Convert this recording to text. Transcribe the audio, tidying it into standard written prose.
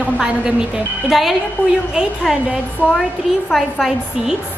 Kung paano gamitin. I-dial niyo po yung 800-43556.